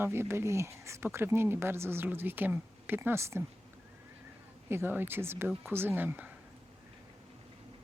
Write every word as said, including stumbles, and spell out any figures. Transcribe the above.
Byli spokrewnieni bardzo z Ludwikiem piętnastym. Jego ojciec był kuzynem.